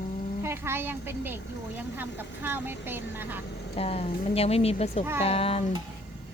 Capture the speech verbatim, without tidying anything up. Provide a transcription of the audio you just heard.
คล้ายๆยังเป็นเด็กอยู่ยังทำกับข้าวไม่เป็นนะคะ จ้ามันยังไม่มีประสบการณ์